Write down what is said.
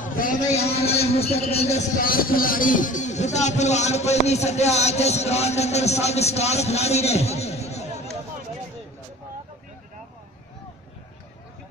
دوویں آن والے مستقبل دے سٹار کھلاڑی۔ بڈھا پہلوان کوئی نہیں چھڈیا اج اس گراؤنڈ اندر، سب سٹار کھلاڑی نیں۔